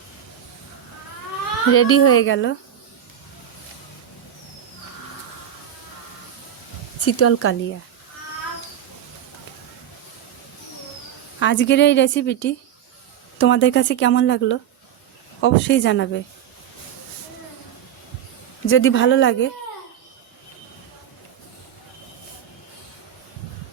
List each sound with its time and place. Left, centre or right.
1.7 s a woman's voice: left
7.0 s a woman's voice: left
11.3 s a woman's voice: left
18.6 s a woman's voice: left